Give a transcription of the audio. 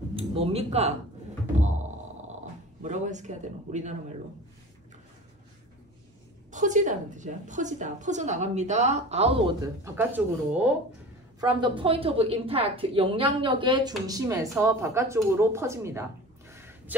뭡니까? 뭐라고 해석해야 되노? 우리나라 말로. 퍼지다는 뜻이야. 퍼지다. 퍼져나갑니다. Outward. 바깥쪽으로. From the point of impact. 영향력의 중심에서 바깥쪽으로 퍼집니다.